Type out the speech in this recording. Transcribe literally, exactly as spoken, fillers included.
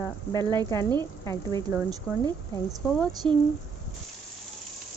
Bell ఐకాన్ని యాక్టివేట్లో ఉంచుకోండి. Thanks for watching.